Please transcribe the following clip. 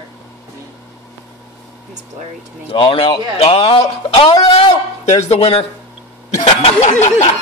It's blurry to me. Oh no. Yeah. Oh, oh no! There's the winner.